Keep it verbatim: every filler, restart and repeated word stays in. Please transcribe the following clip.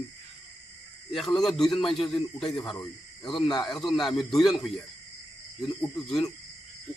একলগে দুইজন মানুষের যদি উঠাইতে পারো, একজন না একজন না, আমি দুইজন খুঁজিয়ার যদি।